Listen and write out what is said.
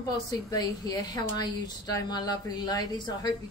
Bossy B here. How are you today, my lovely ladies? I hope you